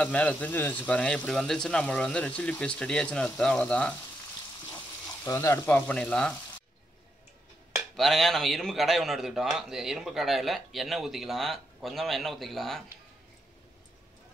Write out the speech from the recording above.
மேலே பிரிஞ்சு வந்துச்சு பாருங்கள். இப்படி வந்துச்சுன்னா நம்மளோட வந்து red chilli paste ready ஆச்சுன்னு அர்த்தம். அவ்வளோதான். இப்போ வந்து அடுப்பு ஆஃப் பண்ணிடலாம். பாருங்கள், நம்ம இரும்பு கடாய் ஒன்று எடுத்துக்கிட்டோம். இந்த இரும்பு கடாயில் எண்ணெய் ஊற்றிக்கலாம். கொஞ்சமாக எண்ணெய் ஊற்றிக்கலாம்.